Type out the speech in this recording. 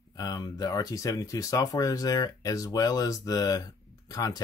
The RT72 software is there, as well as the contact.